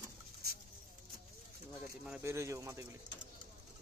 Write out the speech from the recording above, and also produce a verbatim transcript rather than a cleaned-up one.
লাগাই দিই, মানে বের হয়ে যাবো মাদিগুলি।